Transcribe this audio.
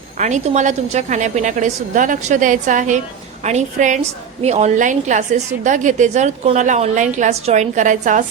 आणि तुम्हाला तुमच्या खाण्यापिण्याकडे सुद्धा लक्ष द्यायचं आहे. आणि फ्रेंड्स, मी ऑनलाईन क्लासेससुद्धा घेते. जर कोणाला online class join करायचा.